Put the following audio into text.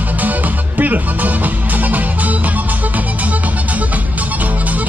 Bitte.